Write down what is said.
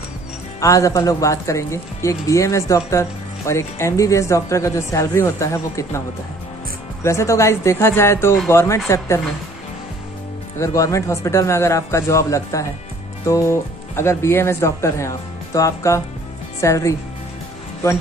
आज अपन लोग बात करेंगे कि एक BAMS doctor और एक MBBS doctor का जो सैलरी होता है वो कितना होता है। वैसे तो गाइस देखा जाए तो गवर्नमेंट सेक्टर में, अगर गवर्नमेंट हॉस्पिटल में अगर आपका जॉब लगता है तो अगर BAMS doctor हैं आप तो आपका सैलरी।